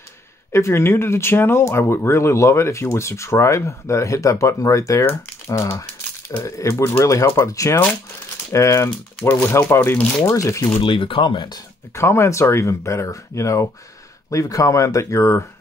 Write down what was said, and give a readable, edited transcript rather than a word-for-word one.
If you're new to the channel, I would really love it if you would subscribe. Hit that button right there. It would really help out the channel. And what would help out even more is if you would leave a comment. The comments are even better. You know, leave a comment that you're